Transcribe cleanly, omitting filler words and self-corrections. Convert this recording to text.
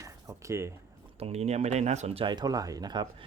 โอเค ตรงนี้เนี่ยไม่ได้น่าสนใจเท่าไหร่นะครับ